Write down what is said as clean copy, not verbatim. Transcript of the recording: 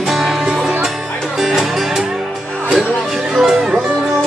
Then we can go running.